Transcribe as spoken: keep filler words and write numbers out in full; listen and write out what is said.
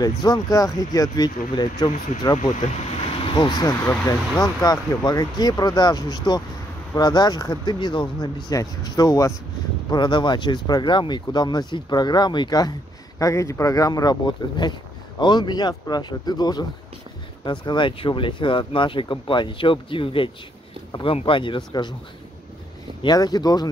Блядь, в звонках я тебе ответил, блядь, в чем суть работы колл-центра, блядь, в звонках, ёба, какие продажи, что в продажах, это ты мне должен объяснять, что у вас продавать через программы и куда вносить программы, и как, как эти программы работают, блядь. А он меня спрашивает, ты должен рассказать, что, блядь, от нашей компании, что тебе, блядь, об компании расскажу. Я таки должен.